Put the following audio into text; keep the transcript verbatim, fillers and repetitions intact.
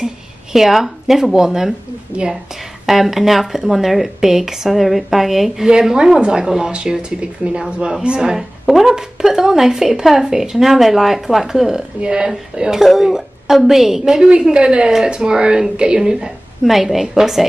Here, never worn them. Yeah. Um, and now I've put them on, they're a bit big, so they're a bit baggy. Yeah, my ones I got last year are too big for me now as well. Yeah. So. But when I put them on, they fitted perfect, and now they're like, like look. Yeah, they are too big. A big. Maybe we can go there tomorrow and get your new pair. Maybe, we'll see.